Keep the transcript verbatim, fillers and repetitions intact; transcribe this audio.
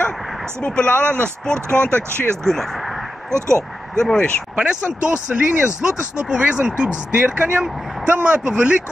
Se bo peljala na Sport Contact šest gumah. No tako, zdaj pa veš. Pa ne samo to, Saleen je zelo tesno povezan tudi z dirkanjem, tam imajo pa veliko.